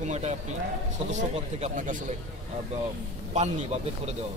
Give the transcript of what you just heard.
সময়টা আপনি সদস্য পদ থেকে আপনাকে আসলে পাননি বা বের করে দেওয়া।